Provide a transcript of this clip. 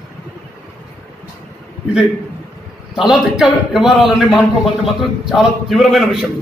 ఇది తలతిక్క వ్యవహారాలన్నీ మానుకోకపోతే మాత్రం చాలా తీవ్రమైన విషయం.